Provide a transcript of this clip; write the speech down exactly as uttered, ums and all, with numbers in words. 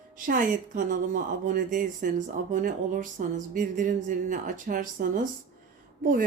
Şayet kanalıma abone değilseniz, abone olursanız, bildirim zilini açarsanız bu ve